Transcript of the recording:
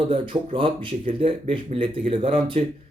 Çok rahat bir şekilde 5 milletvekili garanti.